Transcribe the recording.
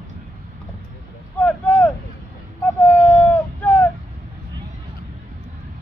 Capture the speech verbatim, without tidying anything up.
Squad, about turn.